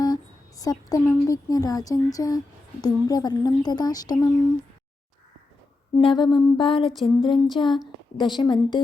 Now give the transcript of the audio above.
సప్తమం విఘ్నరాజం చ ధూమ్రవర్ణం తదాష్టమం. నవమం బాలచంద్రం చ దశమం తు.